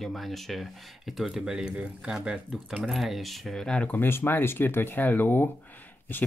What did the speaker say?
Hagyományos egy töltőben lévő kábelt dugtam rá, és rárakom, és már is kiírta, hogy hello, és.